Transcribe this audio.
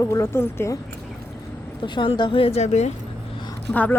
ওগুলো তুলতে, তো সন্ধ্যা হয়ে যাবে ভাবলাম।